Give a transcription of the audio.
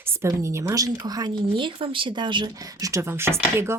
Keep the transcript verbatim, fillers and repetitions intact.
Spełnienia marzeń, kochani, niech Wam się darzy. Życzę Wam wszystkiego.